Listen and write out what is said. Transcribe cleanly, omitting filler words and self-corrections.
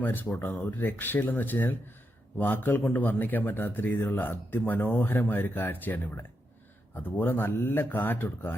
സ്പോട്ടാണ്. ഒരു രക്ഷയില്ലെന്ന് വെച്ച് കഴിഞ്ഞാൽ വാക്കുകൾ കൊണ്ട് വർണ്ണിക്കാൻ പറ്റാത്ത രീതിയിലുള്ള അതിമനോഹരമായൊരു കാഴ്ചയാണ് ഇവിടെ. അതുപോലെ നല്ല കാറ്റുണ്ട്.